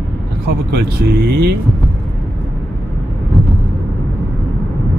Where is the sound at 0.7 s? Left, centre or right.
Right.